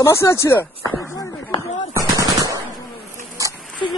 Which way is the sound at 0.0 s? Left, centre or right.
Left.